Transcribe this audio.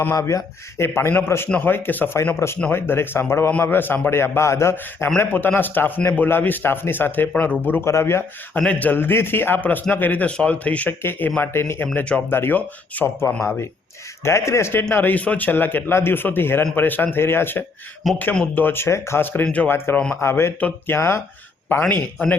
આવ્યા. એ પાણીનો પ્રશ્ન હોય કે સફાઈનો પ્રશ્ન હોય, દરેક સાંભળવામાં આવ્યા. સાંભળ્યા બાદ એમણે પોતાના સ્ટાફને બોલાવી સ્ટાફની સાથે પણ રૂબરૂ કરાવ્યા અને જલ્દીથી આ પ્રશ્ન કઈ રીતે સોલ્વ થઈ શકે એ માટેની એમને જવાબદારીઓ સોંપવામાં આવી. ગાયત્રી એસ્ટેટના રહીશો છેલ્લા કેટલા દિવસોથી હેરાન પરેશાન થઈ રહ્યા છે. મુખ્ય મુદ્દો છે, ખાસ કરીને જો વાત કરવામાં આવે તો ત્યાં પાણી અને